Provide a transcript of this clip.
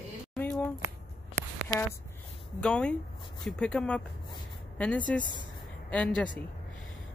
Amigo has going to pick him up, Genesis and Jesse.